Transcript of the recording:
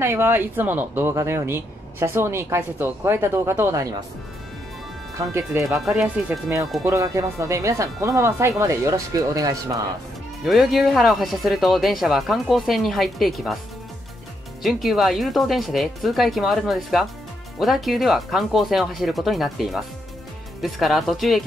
内はいつもの動画のように車窓に解説を加えた動画となります。簡潔で分かりやすい説明を心がけますので、皆さんこのまま最後までよろしくお願いします。代々木上原を発車すると電車は緩行線に入っていきます。準急は誘導電車で通過駅もあるのですが、小田急では緩行線を走ることになっています。ですから途中駅